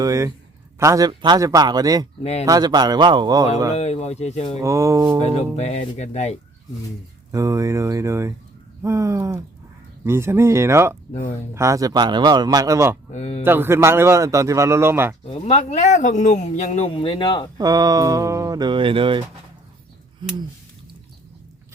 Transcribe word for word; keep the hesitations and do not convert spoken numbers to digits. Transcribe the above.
ยทาใส่ทาใส่ปากกว่านี้ แม่น ทาใส่ปากเลยว้าวว้าว เว้า หรือว่า เลยเว้าเฉย โอ้ ๆไปลมไปแอนกันได้อืม เลยเลยเลยอ่ามีเสน่ห์เนาะ โดย ทาใส่ปากเลยว่ามักเลยบ่ เออ เจ้าก็ขึ้นมักเลยว่าตอนที่มาล้มๆอ่ะ เออมักแล้วของหนุ่มยังหนุ่มเลยเนาะ อ๋อเลยเลย